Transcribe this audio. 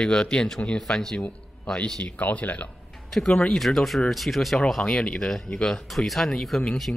这个店重新翻修啊，一起搞起来了。这哥们儿一直都是汽车销售行业里的一个璀璨的一颗明星。